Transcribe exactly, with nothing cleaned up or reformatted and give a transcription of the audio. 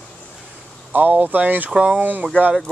All things chrome, we got it.